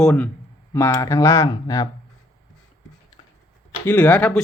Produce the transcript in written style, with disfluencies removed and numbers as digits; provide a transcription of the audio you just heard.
บนมาทั้งล่างนะครับ ที่เหลือท่านผู้